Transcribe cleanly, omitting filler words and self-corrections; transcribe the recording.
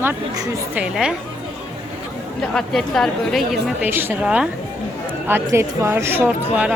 Bunlar 200 TL. Bir de atletler böyle 25 lira. Atlet var, şort var.